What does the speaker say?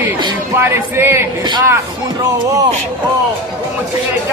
Parece a un robot. Oh, como.